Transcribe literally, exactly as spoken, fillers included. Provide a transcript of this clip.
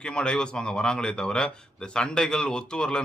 முக்கியமாக டைவர்ஸ் வாங்க வராங்களே தவிர, இந்த சண்டைகள் ஒத்து வரல.